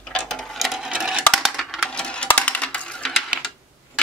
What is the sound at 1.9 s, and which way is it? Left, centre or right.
Coin, centre.